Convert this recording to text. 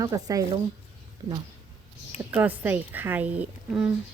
ก็ใส่ลงพี่น้อง แล้วก็ใส่ไข่